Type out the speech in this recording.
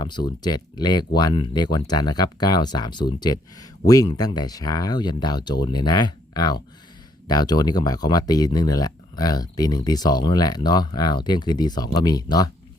9307 เลขวันจันทร์นะครับ 9307 วิ่งตั้งแต่เช้ายันดาวโจนส์เลยนะอ้าว ดาวโจนส์นี่ก็หมายความว่าตีหนึ่งนั่นแหละตีหนึ่งตีสองนั่นแหละเนาะอ้าวเที่ยงคืนตีสองก็มีเนาะ